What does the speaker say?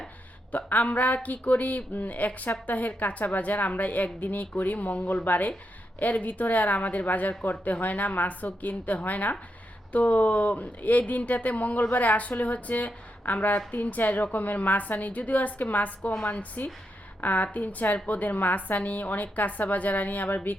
তো আমরা কি করি, এক সপ্তাহের কাঁচা বাজার আমরা একদিনেই করি, মঙ্গলবারে। এর ভিতরে আর আমাদের বাজার করতে হয় না, মাছও কিনতে হয় না। তো এই দিনটাতে মঙ্গলবারে আসলে হচ্ছে আমরা 3-4 রকমের মাছ আনি, যদিও আজকে মাছ কম আনছি। 3-4 পদের মাছ আনি, অনেক কাঁচা বাজার আনি, আবার।